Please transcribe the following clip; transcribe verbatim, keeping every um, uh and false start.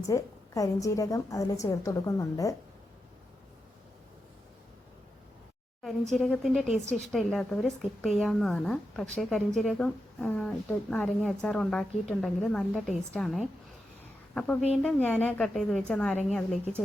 കരിഞ്ജീരകം അതിൽ ചേർത്ത് കൊടുക്കുന്നുണ്ട്. കരിഞ്ജീരകത്തിന്റെ ടേസ്റ്റ് ഇഷ്ടമില്ലാത്തവർ സ്കിപ്പ് ചെയ്യാവുന്നതാണ്. പക്ഷേ കരിഞ്ജീരകം ഇട്ട് നാരങ്ങ അച്ചാർ ഉണ്ടാക്കിയിട്ടുണ്ടെങ്കിൽ നല്ല ടേസ്റ്റാണ്. അപ്പോൾ വീണ്ടും ഞാൻ കട്ട് ചെയ്ത് വെച്ച നാരങ്ങ അതിലേക്ക്.